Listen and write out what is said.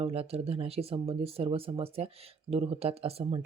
लावला तर धनाशी संबंधित सर्व समस्या दूर होतात असं म्हटलं.